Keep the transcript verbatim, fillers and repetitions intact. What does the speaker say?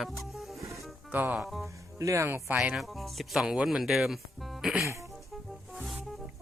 ก็เรื่องไฟนะครับ สิบสอง โวลต์เหมือนเดิม